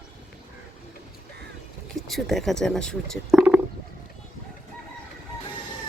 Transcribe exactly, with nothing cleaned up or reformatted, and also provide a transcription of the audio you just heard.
কিচ্ছু দেখা যায় না সূর্যের তাপে।